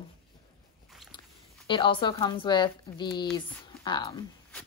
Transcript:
It also comes with these